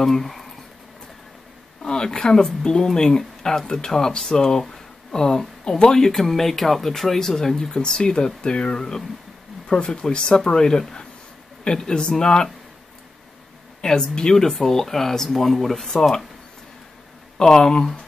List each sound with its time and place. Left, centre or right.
0.0 s speech: centre
1.8 s speech: left
9.8 s speech: left
10.1 s speech: left
13.7 s a sound: left
14.0 s speech: left
14.7 s speech: centre
17.4 s speech: centre